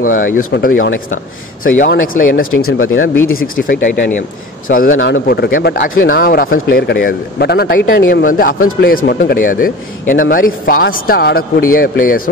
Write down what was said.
Use பண்ணுறது யானெக்ஸ் தான். So யானெக்ஸில் என்ன ஸ்ட்ரிங்ஸ்னு பார்த்தீங்கன்னா BG65 titanium. So அதுதான் நானும் போட்டிருக்கேன். பட் ஆக்சுவலி நான் ஒரு அஃபென்ஸ் பிளேயர் கிடையாது. பட் ஆனால் டைட்டானியம் வந்து அஃபென்ஸ் பிளேயர்ஸ் மட்டும் கிடையாது, என்ன மாதிரி ஃபாஸ்ட்டாக ஆடக்கூடிய பிளேயர்ஸும்.